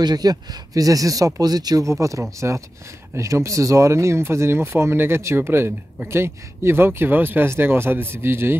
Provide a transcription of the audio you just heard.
Hoje aqui, ó, fiz exercício só positivo pro patrão, certo? A gente não precisou hora nenhuma fazer nenhuma forma negativa pra ele, ok? E vamos que vamos, espero que vocês tenham gostado desse vídeo aí.